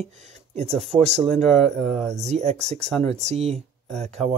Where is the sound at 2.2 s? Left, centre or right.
Right.